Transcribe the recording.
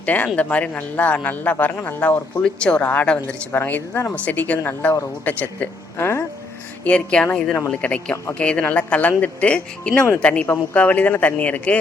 அந்த மாதிரி நல்லா நல்லா பாருங்கள், நல்லா ஒரு புளிச்ச ஒரு ஆடை வந்துருச்சு பாருங்கள். இதுதான் நம்ம செடிக்கு வந்து நல்ல ஒரு ஊட்டச்சத்து, இயற்கையான இது நம்மளுக்கு கிடைக்கும். ஓகே, இது நல்லா கலந்துட்டு இன்னும் கொஞ்சம் தண்ணி, இப்போ முக்கால் வழி தானே தண்ணி இருக்குது.